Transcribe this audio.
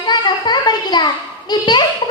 அஞ்சாம் கிளாஸ் தான் படிக்கிறேன். நீ.